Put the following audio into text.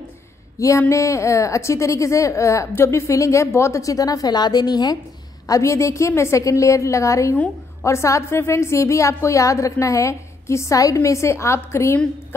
ये हमने अच्छी तरीके से जो अपनी फिलिंग है बहुत अच्छी तरह फैला देनी है। अब ये देखिए मैं सेकंड लेयर लगा रही हूँ। और साथ में फ्रेंड्स ये भी आपको याद रखना है कि साइड में से आप क्रीम का